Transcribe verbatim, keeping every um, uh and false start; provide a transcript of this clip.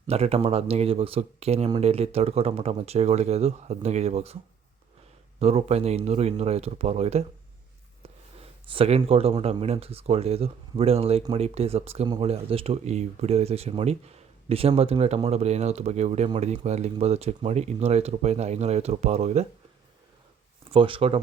ನಾಟಿ ಟೊಮಾಟೊ ಹದಿನೈದು K G box. K N ಮಂಡಿಯಲ್ಲಿ third quality tomato ಮಚ್ಚೆಗಳಿಗೆ ಅದು ಹದಿನೈದು K G box ನೂರು ರೂಪಾಯಿಂದ ಇನ್ನೂರು, ಇನ್ನೂರೈವತ್ತು ರೂಪಾಯಿ ಹೋಗಿದೆ. Second quality tomato medium size quality ಅದು. ವಿಡಿಯೋನ ಲೈಕ್ ಮಾಡಿ, ಪ್ಲೀಸ್ ಸಬ್ಸ್ಕ್ರೈಬ್ ಮಾಡ್ಕೊಳ್ಳಿ. ಆದಷ್ಟು ಈ ವಿಡಿಯೋ ಶೇರ್ ಮಾಡಿ. ಡಿಸೆಂಬರ್ ತಿಂಗಳ ಟೊಮಾಟೊ ಬೆಲೆ ಏನಾಗುತ್ತೆ ಬಗ್ಗೆ ವಿಡಿಯೋ ಮಾಡಿದ್ದೀನಿ, ಕೊನೆ ಲಿಂಕ್ ಬಂದು ಚೆಕ್ ಮಾಡಿ. ಇನ್ನೂರೈವತ್ತು ರೂಪಾಯಿಂದ ಐನೂರೈವತ್ತು ರೂಪಾಯಿ ಹೋಗಿದೆ. First quality.